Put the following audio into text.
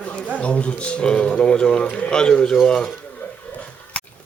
너무 좋지. 너무 좋아. 아주 좋아.